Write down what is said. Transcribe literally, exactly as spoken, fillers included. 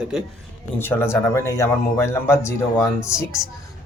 থেকে ইনশাল্লাহ জানাবেন। এই যে আমার mobile number zero one six.